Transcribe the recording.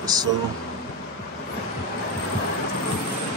So.